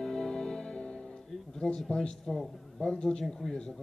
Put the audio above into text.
Drodzy Państwo, bardzo dziękuję za